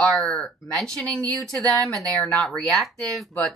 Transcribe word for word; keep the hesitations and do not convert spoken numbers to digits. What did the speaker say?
Are mentioning you to them and they are not reactive, but